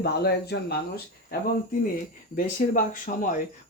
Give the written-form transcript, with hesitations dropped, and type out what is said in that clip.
ভালো একজন মানুষ এবং তিনি বেশিরভাগ সময়।